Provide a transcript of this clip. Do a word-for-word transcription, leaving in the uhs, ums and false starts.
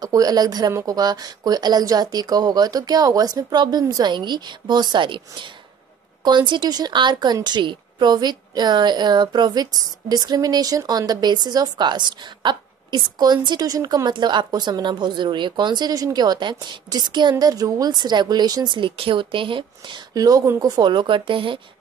कोई अलग धर्म का होगा, कोई अलग जाति का होगा, तो क्या होगा, इसमें प्रॉब्लम्स आएंगी बहुत सारी। Constitution our country prohibits discrimination on the basis of caste. अब इस कॉन्स्टिट्यूशन का मतलब आपको समझना बहुत ज़रूरी है। कॉन्स्टिट्यूशन क्या होता है? जिसके अंदर रूल्स रेगुलेशंस लिखे होते हैं, लोग उनको फॉलो करते हैं।